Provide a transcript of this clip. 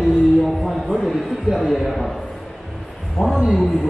Et enfin, elle est toute derrière. On en est au niveau.